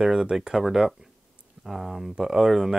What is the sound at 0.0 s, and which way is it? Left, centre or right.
Speech, centre.